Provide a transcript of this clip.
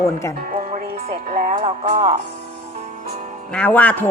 นกัน วงรีเสร็จแล้วเราก็ นะวาดโท